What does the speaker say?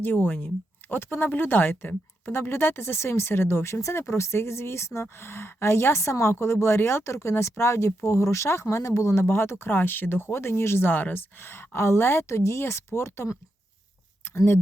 Стадіоні. От понаблюдайте. Понаблюдайте за своїм середовищем. Це не про всіх, звісно. Я сама, коли була ріелторкою, насправді по грошах в мене було набагато кращі доходи, ніж зараз. Але тоді я спортом не